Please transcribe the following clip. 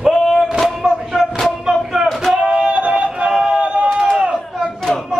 O, ka mate, ka mate! Ka ara, ka ara! Ka mate, ka.